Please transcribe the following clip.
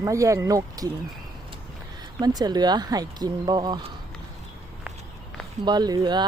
มาแย่งนกกิน มันจะเหลือให้กินบ่ บ่เหลือ